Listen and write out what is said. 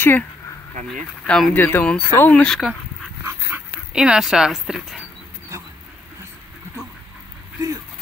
Там где-то вон солнышко. И наша Астрид.